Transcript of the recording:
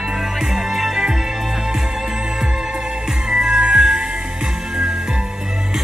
(no speech)